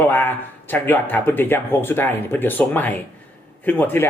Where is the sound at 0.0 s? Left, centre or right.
Centre.